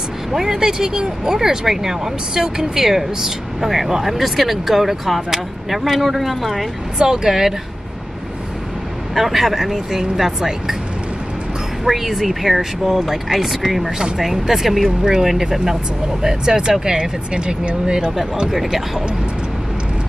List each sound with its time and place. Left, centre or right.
0.3 s speech: centre
7.2 s speech: centre
9.1 s speech: centre
11.8 s speech: centre
15.5 s speech: centre
18.5 s speech: centre